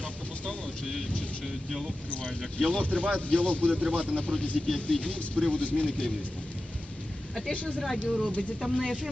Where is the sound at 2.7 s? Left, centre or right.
Left.